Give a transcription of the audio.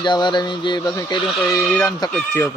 વારે જે પછી કર્યું તો એ હેરાન થક જ થયો.